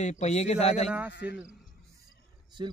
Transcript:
पहिए के साथ ना, सील।